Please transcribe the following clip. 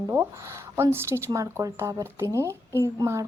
ಒಂದು ಸ್ಟಿಚ್ ಮಾಡ್ಕೊಳ್ತಾ ಬರ್ತೀನಿ. ಈಗ.